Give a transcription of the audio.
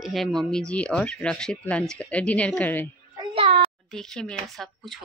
है मम्मी जी और रक्षित lunch dinner कर रहे हैं। देखिए मेरा सब कुछ।